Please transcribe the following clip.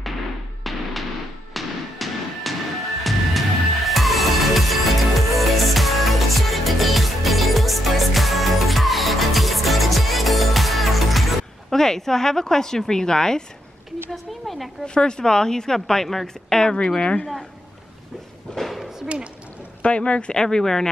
Okay, so I have a question for you guys. Can you pass me my neck rope? First of all, he's got bite marks everywhere. Mom, can you give me that? Sabrina. Bite marks everywhere now.